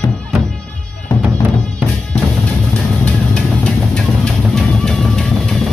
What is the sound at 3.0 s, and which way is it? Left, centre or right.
Music, centre.